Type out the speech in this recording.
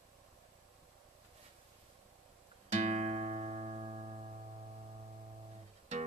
(no speech)